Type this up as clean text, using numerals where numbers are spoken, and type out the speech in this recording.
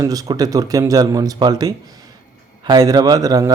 చూసుకుంటే తుర్కయాంజాల్ మున్సిపాలిటీ, హైదరాబాద్.